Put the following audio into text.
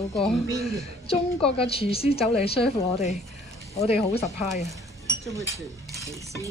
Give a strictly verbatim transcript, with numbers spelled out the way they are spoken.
個中國嘅廚師走嚟 serve 我哋，我哋好 surprise 啊！中國廚廚師。